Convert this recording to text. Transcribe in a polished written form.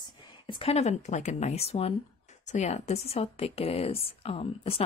It's kind of like a nice one. So yeah, this is how thick it is. It's not